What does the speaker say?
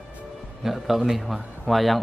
Nggak tahu nih, wayang.